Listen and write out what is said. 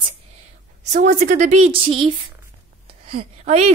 So what's it gonna be, Chief? Are you